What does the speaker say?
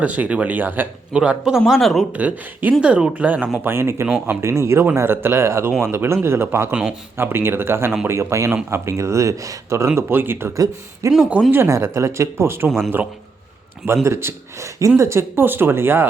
சேரி வழியாக ஒரு அற்புதமான ரூட்டு. இந்த ரூட்டில் நம்ம பயணிக்கணும் அப்படின்னு இரவு நேரத்தில் அதுவும் அந்த விலங்குகளை பார்க்கணும் அப்படிங்கிறதுக்காக நம்முடைய பயணம் அப்படிங்கிறது தொடர்ந்து போய்கிட்டு இருக்கு. இன்னும் கொஞ்ச நேரத்தில் செக் போஸ்ட்டும் வந்துருச்சு. இந்த செக் போஸ்ட் வழியாக